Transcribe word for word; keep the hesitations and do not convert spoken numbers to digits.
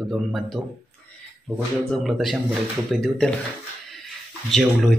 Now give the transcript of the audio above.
दोन म्हणतो. बघू, जर जमलं तर शंभर एक रुपये देऊ त्याला. जेवलो.